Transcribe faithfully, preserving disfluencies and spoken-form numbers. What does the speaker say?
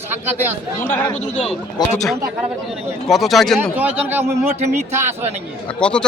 কত চা- কত চাইছেন তো? জয়জনকে মোটে মিথ্যা আশ্রয় নাকি? কত?